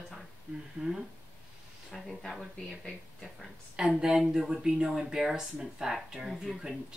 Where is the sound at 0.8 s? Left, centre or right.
Centre.